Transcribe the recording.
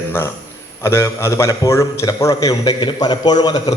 എന്ന്. അത് പലപ്പോഴും ചിലപ്പോഴൊക്കെ ഉണ്ടെങ്കിലും പലപ്പോഴും അത്.